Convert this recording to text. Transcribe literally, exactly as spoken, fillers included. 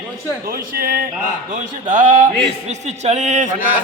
दोनशे, दोनशे दहा, वीस, तीस, चाळीस.